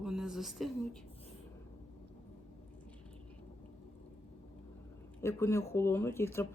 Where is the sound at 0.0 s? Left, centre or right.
Centre.